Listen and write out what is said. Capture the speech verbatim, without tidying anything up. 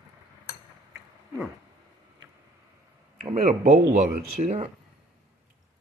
Hmm. I made a bowl of it. See that?